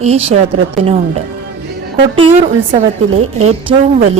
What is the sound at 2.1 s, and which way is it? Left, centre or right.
A woman's voice, centre.